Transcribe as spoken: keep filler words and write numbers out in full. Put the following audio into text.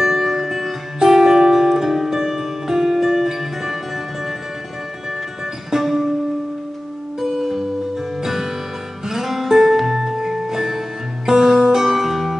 (no speech)